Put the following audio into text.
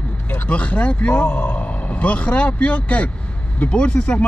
Moet echt. Begrijp je? Oh. Begrijp je? Kijk, de borst is zeg maar.